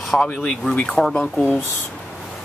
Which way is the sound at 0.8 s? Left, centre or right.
Centre.